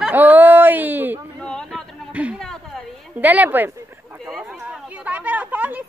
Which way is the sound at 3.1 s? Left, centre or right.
Right.